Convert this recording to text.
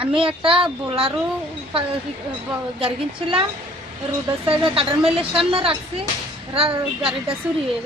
আমি একটা বোলারো গাড়ি কিনছিলাম, রোডের সাইডে কাটার মেলের সামনে রাখছি, গাড়িটা চুরি হয়ে।